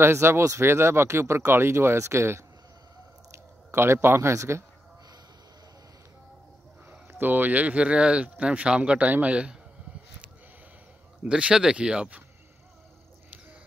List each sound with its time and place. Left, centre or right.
0.0 s speech: right
3.7 s speech: right
6.9 s speech: right
11.2 s speech: centre